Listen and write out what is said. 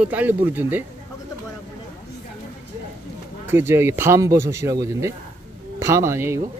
딸리 부르던데? 거기 또 뭐라고 그래? 그 저기 밤버섯이라고 하던데? 밤 아니에요 이거?